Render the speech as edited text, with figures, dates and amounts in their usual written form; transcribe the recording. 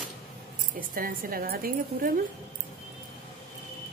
इस तरह से लगा देंगे पूरे में।